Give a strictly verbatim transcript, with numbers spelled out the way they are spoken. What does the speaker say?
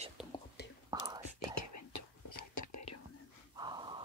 주셨던 것 같아요. 아, 이게 왼쪽으로 살짝 내려오는. 아.